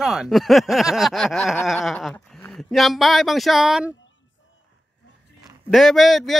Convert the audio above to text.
ញ៉ាំបាយបង Sean. David, where?